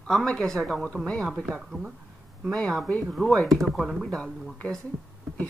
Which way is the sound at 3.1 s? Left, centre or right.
Centre.